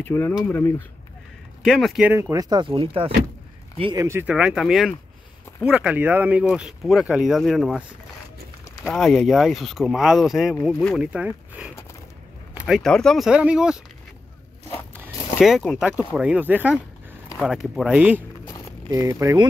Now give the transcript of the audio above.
Chula, no, hombre, amigos. ¿Qué más quieren con estas bonitas GMC Terrain también? Pura calidad, amigos, pura calidad, miren nomás. Ay, ay, ay, sus cromados, muy, muy bonita, Ahí está, ahorita vamos a ver, amigos, qué contacto por ahí nos dejan para que por ahí pregunten.